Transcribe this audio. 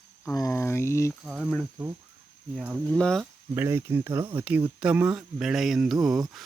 ಈ ಕಾಳುಮೆಣಸು ಎಲ್ಲ ಬೆಳೆಗಿಂತಲೂ ಅತಿ ಉತ್ತಮ ಬೆಳೆ ಎಂದು.